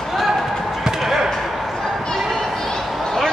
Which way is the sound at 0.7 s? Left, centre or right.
Centre.